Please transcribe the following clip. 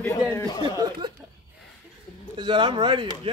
He said, I'm ready again.